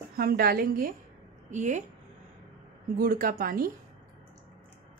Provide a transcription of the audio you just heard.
हम डालेंगे ये गुड़ का पानी।